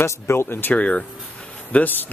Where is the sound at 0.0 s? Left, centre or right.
Left.